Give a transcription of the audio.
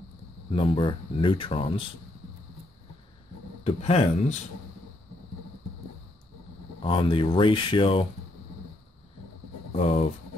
Number neutrons depends on the ratio of